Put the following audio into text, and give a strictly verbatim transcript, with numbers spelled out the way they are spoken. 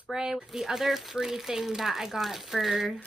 Spray. The other free thing that I got for